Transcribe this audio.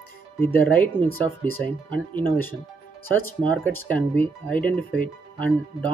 With the right mix of design and innovation, such markets can be identified and